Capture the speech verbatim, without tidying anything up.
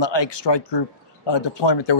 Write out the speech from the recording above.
The Ike Strike Group uh, deployment. There